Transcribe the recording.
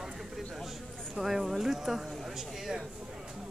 Svojo valuto.